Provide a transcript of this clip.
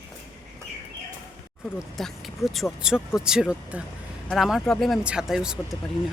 রোদটা কি পুরো চকচক করছে রোদটা। আর আমার প্রবলেম, আমি ছাতা ইউজ করতে পারি না।